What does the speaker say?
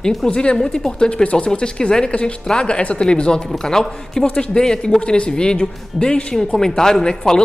Inclusive é muito importante, pessoal, se vocês quiserem que a gente traga essa televisão aqui pro canal, que vocês deem aqui gostei nesse vídeo, deixem um comentário, né, falando